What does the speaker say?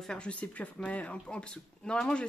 Faire, je sais plus, mais normalement je